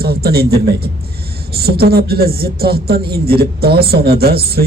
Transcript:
Tahttan indirmek. Sultan Abdülaziz'i tahttan indirip daha sonra da.